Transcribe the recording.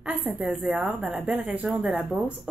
À Saint-Elzéar, dans la belle région de la Beauce,